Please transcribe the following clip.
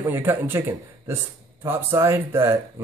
When you're cutting chicken, this top side that,